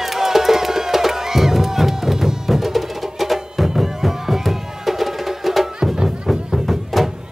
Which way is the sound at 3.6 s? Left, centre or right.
Centre.